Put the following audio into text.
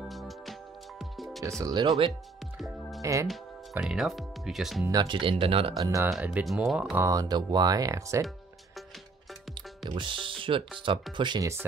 Just a little bit. And funny enough, you just nudge it in a bit more on the y-axis, it should stop pushing itself.